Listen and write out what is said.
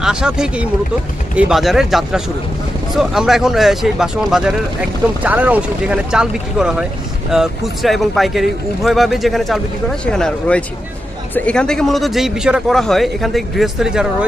আসা থেকেই মূলত এই বাজারের যাত্রা শুরু। সো আমরা এখন সেই ভাসমান বাজারের একদম চালের অংশ, যেখানে চাল বিক্রি করা হয়, খুচরা এবং পাইকারি উভয়ভাবে যেখানে চাল বিক্রি করা হয় সেখানে রয়েছে। তো এখান থেকে মূলত যেই বিষয়টা করা হয়, এখান থেকে গৃহস্থলী যারা রয়েছে।